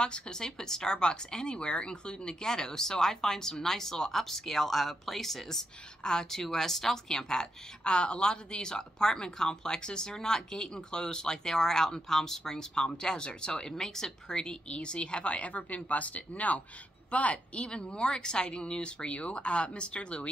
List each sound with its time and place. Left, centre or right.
0.0 s a woman's voice: centre